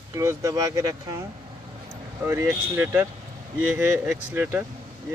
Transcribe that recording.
Close दबा के रखा हूँ। और ये एक्सीलेटर, ये है एक्सीलेटर।